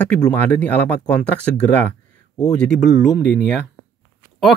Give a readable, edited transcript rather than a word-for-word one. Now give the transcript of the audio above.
Tapi belum ada nih alamat kontrak segera. Oh, jadi belum deh ini ya.